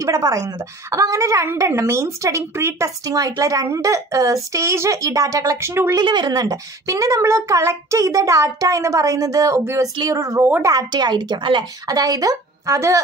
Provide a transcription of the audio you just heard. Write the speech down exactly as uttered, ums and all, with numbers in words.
ഇവിടെ പറയുന്നത്. അപ്പോൾ അങ്ങനെ രണ്ടെണ്ണം, മെയിൻ സ്റ്റഡിയും പ്രീ ടെസ്റ്റിംഗും ആയിട്ടുള്ള രണ്ട് സ്റ്റേജ് ഈ ഡാറ്റ കളക്ഷന്റെ ഉള്ളിൽ വരുന്നുണ്ട്. പിന്നെ നമ്മൾ കളക്ട് ചെയ്ത ഡാറ്റ എന്ന് പറയുന്നത് ഒബ്വിയസ്ലി ഒരു റോ ഡാറ്റ ആയിരിക്കും, അല്ലേ? അതായത് അത്.